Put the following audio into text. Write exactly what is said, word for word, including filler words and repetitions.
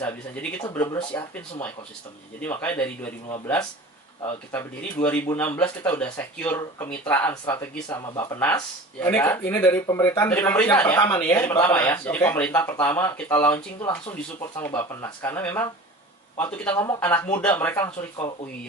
Habis-habisan. Jadi kita benar-benar siapin semua ekosistemnya. Jadi makanya dari dua ribu lima belas uh, kita berdiri, dua ribu enam belas kita udah secure kemitraan strategis sama Bappenas. Ya kan? ini Ini dari pemerintahan dari pemerintah yang pertama nih ya. Dari pertama ya. Jadi okay. Pemerintah pertama kita launching tuh langsung disupport sama Bappenas, karena memang waktu kita ngomong anak muda mereka langsung recall, oh iya.